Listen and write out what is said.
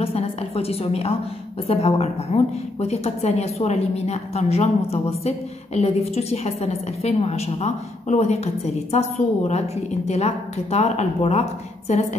سنة 1947. الوثيقة الثانية صورة لميناء طنجة المتوسط الذي افتتح سنة 2010. والوثيقة الثالثة صورة لانطلاق قطار البراق سنة.